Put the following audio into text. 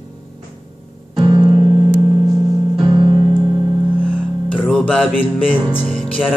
Probabilmente.